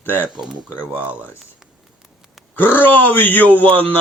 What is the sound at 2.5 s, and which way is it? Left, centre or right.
Speech, left.